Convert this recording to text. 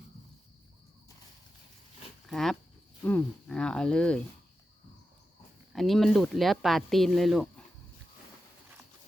ครับ เอาเลย อันนี้มันหลุดแล้วปาดตีนเลยลูก